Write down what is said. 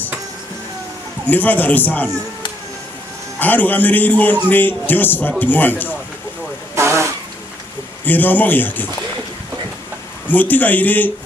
Nĩ Father Rusano, arũgamĩrĩirwo nĩ Josephat Mwangi. Gĩthomo gĩake mũtigairĩ.